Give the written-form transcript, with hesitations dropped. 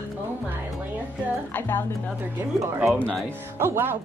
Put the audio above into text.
Oh my Lanta. I found another gift card. Oh, nice. Oh, wow.